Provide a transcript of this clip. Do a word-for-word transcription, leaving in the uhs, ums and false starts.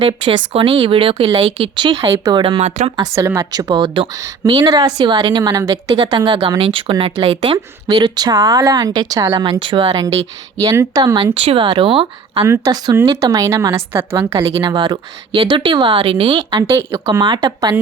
చేసుకొని ఈ వీడియోకి లైక్ ఇచ్చి హైప్ ఇవ్వడం మాత్రం అస్సలు మర్చిపోవద్దు. మీనరాశి వారిని మనం వ్యక్తిగతంగా గమనించుకున్నట్లయితే వీరు చాలా అంటే చాలా మంచివారండి. ఎంత మంచివారో అంత సున్నితమైన మనస్తత్వం కలిగిన వారు. ఎదుటి వారిని అంటే ఒక మాట పని.